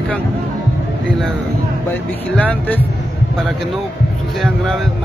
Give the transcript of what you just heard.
Vigilantes para que no sucedan graves.